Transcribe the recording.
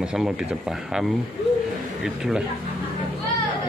Sama-sama kita faham, itulah.